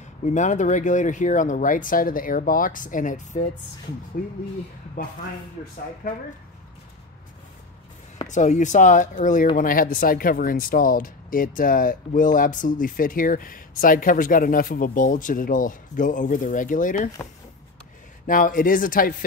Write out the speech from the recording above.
We mounted the regulator here on the right side of the airbox, and it fits completely behind your side cover. So you saw earlier when I had the side cover installed, it will absolutely fit here. Side cover's got enough of a bulge that it'll go over the regulator. Now, it is a tight fit.